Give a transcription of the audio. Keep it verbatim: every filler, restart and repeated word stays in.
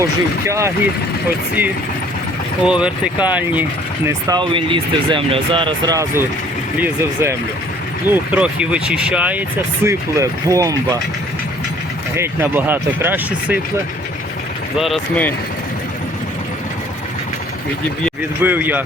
Ложив тяги, оці о, вертикальні, не став він лізти в землю, а зараз зразу лізе в землю. Плуг трохи вичищається, сипле бомба. Геть набагато краще сипле. Зараз ми відіб'є- відбив я.